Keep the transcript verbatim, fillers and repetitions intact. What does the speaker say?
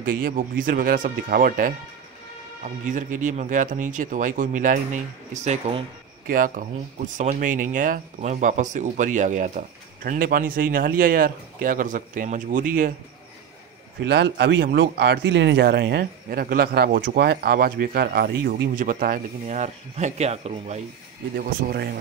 गई है, वो गीज़र वगैरह सब दिखावट है। अब गीज़र के लिए मैं गया था नीचे तो भाई कोई मिला ही नहीं, किससे कहूँ क्या कहूँ, कुछ समझ में ही नहीं आया, तो मैं वापस से ऊपर ही आ गया था। ठंडे पानी से ही नहा लिया यार, क्या कर सकते हैं, मजबूरी है। फ़िलहाल अभी हम लोग आरती लेने जा रहे हैं। मेरा गला ख़राब हो चुका है, आवाज़ बेकार आ रही होगी मुझे पता है, लेकिन यार मैं क्या करूं भाई। ये देखो सो रहे हैं।